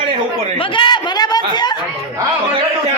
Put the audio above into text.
બગા બરાબર છે. હા, બગાડ્યું.